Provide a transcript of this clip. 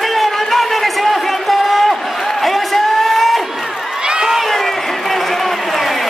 Andando que se va hacia el toro. Ahí va a ser. ¡Impresionante!